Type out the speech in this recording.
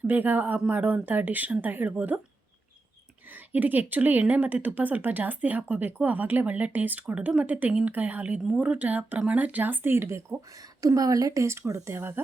ಬೇಗ ಮಾಡುವಂಥ ಡಿಶ್ ಅಂತ ಹೇಳ್ಬೋದು. ಇದಕ್ಕೆ ಆ್ಯಕ್ಚುಲಿ ಎಣ್ಣೆ ಮತ್ತು ತುಪ್ಪ ಸ್ವಲ್ಪ ಜಾಸ್ತಿ ಹಾಕ್ಕೋಬೇಕು, ಆವಾಗಲೇ ಒಳ್ಳೆ ಟೇಸ್ಟ್ ಕೊಡೋದು. ಮತ್ತು ತೆಂಗಿನಕಾಯಿ ಹಾಲು, ಇದು ಮೂರು ಪ್ರಮಾಣ ಜಾಸ್ತಿ ಇರಬೇಕು, ತುಂಬ ಒಳ್ಳೆ ಟೇಸ್ಟ್ ಕೊಡುತ್ತೆ ಆವಾಗ.